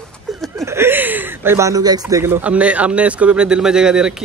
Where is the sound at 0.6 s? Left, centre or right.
Centre.